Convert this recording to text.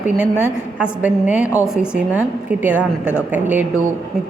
പിന്നെ ഇന്ന് ഹസ്ബൻഡിന് ഓഫീസിൽ നിന്ന് കിട്ടിയതാണ് കേട്ടോ ഇതൊക്കെ. ലഡു,